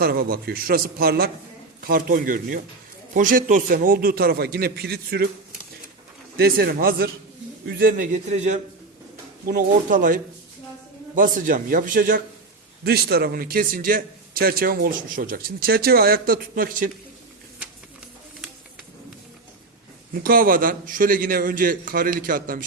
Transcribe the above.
Tarafa bakıyor. Şurası parlak karton görünüyor. Poşet dosyanın olduğu tarafa yine pirit sürüp desenim hazır. Üzerine getireceğim. Bunu ortalayıp basacağım. Yapışacak. Dış tarafını kesince çerçevem oluşmuş olacak. Şimdi çerçeve ayakta tutmak için mukavvadan şöyle yine önce kareli kağıttan bir